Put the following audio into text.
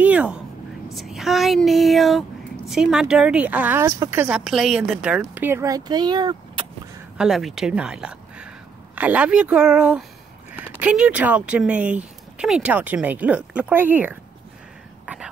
Neil. Say hi, Neil. See my dirty eyes because I play in the dirt pit right there? I love you too, Nyla. I love you, girl. Can you talk to me? Come here and talk to me. Look, look right here. I know.